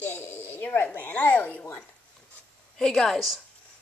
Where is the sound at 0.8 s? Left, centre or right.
Left.